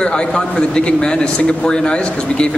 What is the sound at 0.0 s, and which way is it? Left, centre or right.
A man's voice, centre.